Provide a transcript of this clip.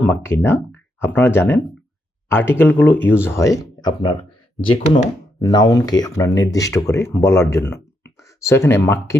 Macchina, আপনারা জানেন আর্টিকেলগুলো use হয় আপনার যে কোনো নাউনকে আপনার নির্দিষ্ট করে বলার জন্য। সো এখানে।